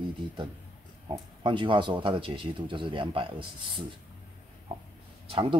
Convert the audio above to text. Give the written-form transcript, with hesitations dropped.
灯，哦，换句话说，它的解析度就是224，好，长度。